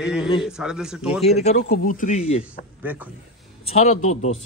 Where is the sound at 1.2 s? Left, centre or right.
Left.